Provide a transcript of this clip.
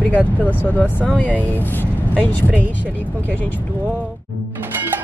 Obrigado pela sua doação, e aí a gente preenche ali com o que a gente doou.